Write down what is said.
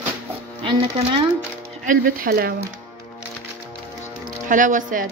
عندنا كمان علبة حلاوة، حلاوة سادة.